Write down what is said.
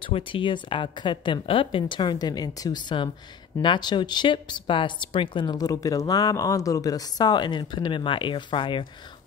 Tortillas, I cut them up and turned them into some nacho chips by sprinkling a little bit of lime on, a little bit of salt, and then putting them in my air fryer.